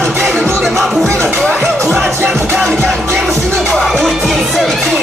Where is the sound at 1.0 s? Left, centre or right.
Right.